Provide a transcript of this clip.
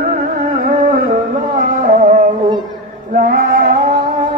لا.